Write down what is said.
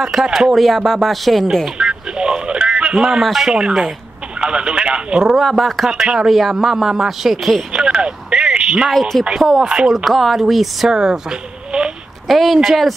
Katoria Baba Shende. Mama Shonde. Rabakataria Mama Masheke. Mighty powerful God we serve. Angels.